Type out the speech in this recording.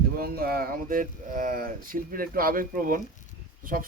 এবং আমাদের শিল্পীর একটু আবেগপ্রবণ, সব।